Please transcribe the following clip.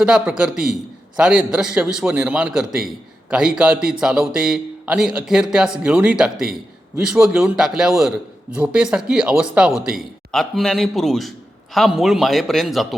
सदा प्रकृती सारे दृश्य विश्व निर्माण करते. काही काळ ती चालवते आणि अखेर त्यास गिळूनही टाकते. विश्व गिळून टाकल्यावर झोपेसारखी अवस्था होते. आत्मज्ञानी पुरुष हा मूळ मायेपर्यंत जातो.